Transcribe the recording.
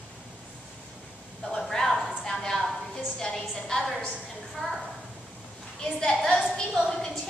But what Brown has found out through his studies, and others concur, is that those people who continue